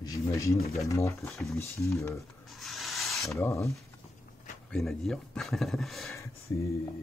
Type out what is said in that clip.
J'imagine également que celui-ci, voilà, hein, rien à dire. C'est.